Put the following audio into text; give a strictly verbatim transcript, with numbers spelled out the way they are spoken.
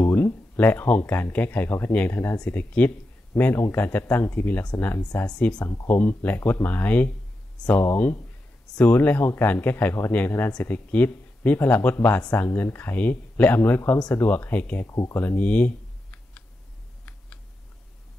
ນ ແລະ ຫ້ອງການແກ້ໄຂຂໍ້ຂັດແຍ່ງທາງດ້ານເສດຖະກິດ ແມ່ນອົງການຈັດຕັ້ງທີ່ມີລັກສະນະວິຊາຊີບສັງຄົມ ແລະ ກົດໝາຍ. ສອງ. ສູນ ແລະ ຫ້ອງການແກ້ໄຂຂໍ້ຂັດແຍ່ງທາງດ້ານເສດຖະກິດ ມີພາລະບົດບາດສ້າງເງື່ອນໄຂ ແລະ ອຳນວຍຄວາມສະດວກໃຫ້ແກ່ຄູ່ກໍລະນີ.